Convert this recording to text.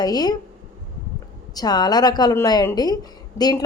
చాలా రకాలు ఉన్నాయండి దీంట్లో.